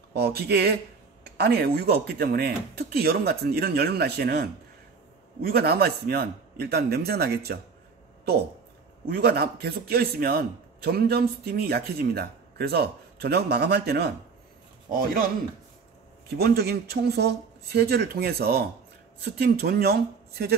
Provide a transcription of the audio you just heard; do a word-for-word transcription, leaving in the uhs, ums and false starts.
어, 기계에 안에 우유가 없기 때문에 특히 여름 같은 이런 여름 날씨에는 우유가 남아있으면 일단 냄새가 나겠죠. 또 우유가 남, 계속 끼어있으면 점점 스팀이 약해집니다. 그래서 저녁 마감할 때는 어, 이런 기본적인 청소 세제를 통해서 스팀 전용 세제.